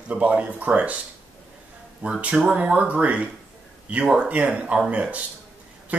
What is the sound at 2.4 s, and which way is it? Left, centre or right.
Speech, centre.